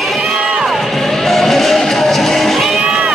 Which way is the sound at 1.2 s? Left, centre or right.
Centre.